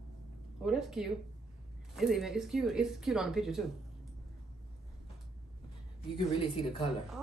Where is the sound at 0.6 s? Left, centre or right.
Centre.